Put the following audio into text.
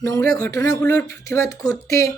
নোংরা ঘটনাগুলোর প্রতিবাদ করতে।